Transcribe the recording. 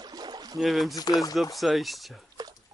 Nie wiem, czy to jest do przejścia.